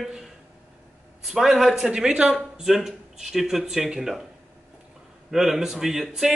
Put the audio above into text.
2,5 Zentimeter steht für 10 Kinder. Ne, dann müssen wir hier 10.